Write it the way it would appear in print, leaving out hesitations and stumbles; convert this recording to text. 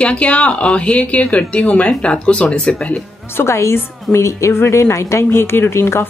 क्या क्या hair care करती हूँ मैं रात को सोने से पहले। सो गाइज, मेरी everyday night time hair care routine का।